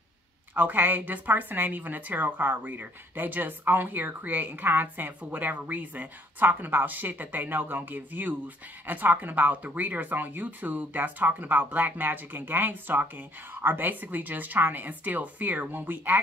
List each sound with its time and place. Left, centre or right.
0.6 s a woman's voice: right